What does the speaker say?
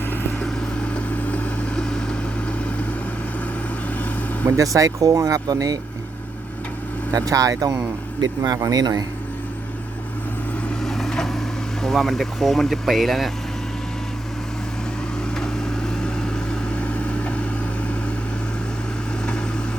มันจะไซด์โค้งนะครับตอนนี้ จัดชายต้องบิดมาฝั่งนี้หน่อย เพราะว่ามันจะโค้งมันจะเป๋แล้วเนี่ย